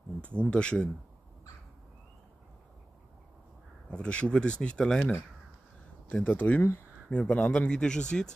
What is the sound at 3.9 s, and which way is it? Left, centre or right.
Speech, centre.